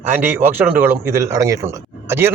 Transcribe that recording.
Anti ഓക്സിഡന്റുകളും ഇതിൽ അടങ്ങിയിട്ടുണ്ട്. അജീർണ.